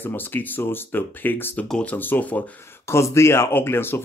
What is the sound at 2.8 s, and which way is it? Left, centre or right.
Speech, left.